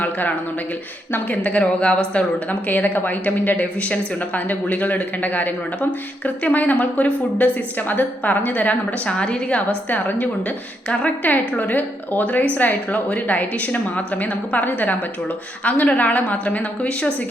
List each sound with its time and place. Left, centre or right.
0.0 s a woman's voice: left; by 2.2 s centre
2.5 s a woman's voice: left
9.9 s a woman's voice: left